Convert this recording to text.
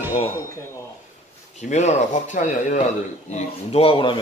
김연아나 박태환이나 이런 아들 이 운동하고 나면.